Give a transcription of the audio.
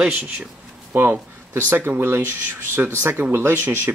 Relationship. Well, the second relationship. So the second relationship.